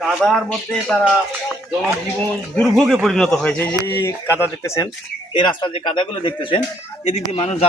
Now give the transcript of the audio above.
কাদার মধ্যে তারা জনজীবন দুর্ভোগে পরিণত হয়েছে। যে কাদা দেখতেছেন, এই রাস্তার যে কাদাগুলো দেখতেছেন, এদিক দিয়ে মানুষ।